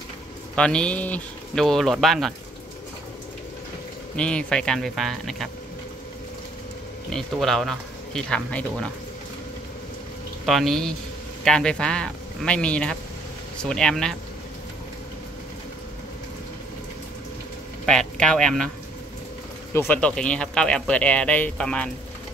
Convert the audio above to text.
ตอนนี้ดูโหลดบ้านก่อน นี่ไฟการไฟฟ้านะครับ นี่ตู้เราเนาะที่ทำให้ดูเนาะ ตอนนี้การไฟฟ้าไม่มีนะครับ0แอมป์นะครับ8-9 แอมป์เนาะ ดูฝนตกอย่างนี้ครับ9แอมป์เปิดแอร์ได้ประมาณ